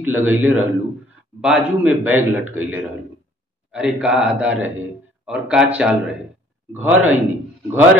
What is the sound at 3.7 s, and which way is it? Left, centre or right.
A man's voice, centre.